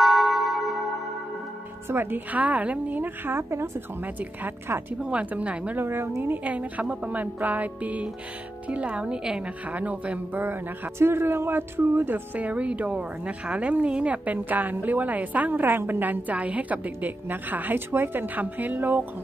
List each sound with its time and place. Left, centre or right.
0.0 s music: centre
1.9 s a woman's voice: right
4.0 s a woman's voice: right
5.8 s a woman's voice: right
6.4 s a woman's voice: right
9.7 s a woman's voice: right
11.0 s a woman's voice: right
12.4 s a woman's voice: right